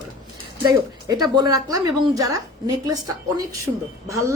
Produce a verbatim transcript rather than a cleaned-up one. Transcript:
যাই হোক, এটা বলে রাখলাম। এবং যারা নেকলেসটা অনেক সুন্দর, ভাল।